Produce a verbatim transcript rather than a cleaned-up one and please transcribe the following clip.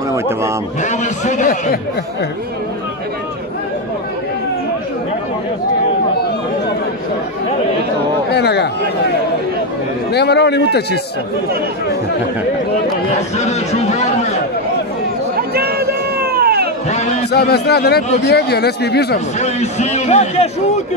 Nemojte vamo. Eno ga. Nema oni uteći se. Sad me zna da ne bi pobjedio, ne smije bižati.